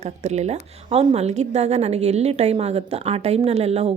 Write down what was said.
ಆಗ್ತಿರ್ಲಿಲ್ಲ. ಅವ್ನು ಮಲಗಿದ್ದಾಗ ನನಗೆ ಎಲ್ಲಿ ಟೈಮ್ ಆಗುತ್ತೋ ಆ ಟೈಮ್ನಲ್ಲೆಲ್ಲ ಹೋಗಿ.